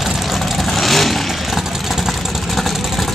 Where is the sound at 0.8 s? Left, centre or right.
Centre.